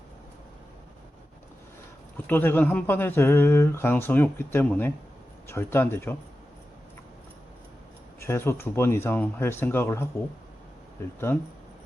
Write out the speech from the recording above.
붓도색은 한 번에 될 가능성이 없기 때문에 절대 안 되죠. 최소 두 번 이상 할 생각을 하고 일단.